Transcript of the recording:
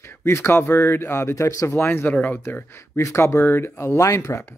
We've covered the types of lines that are out there. We've covered line prep.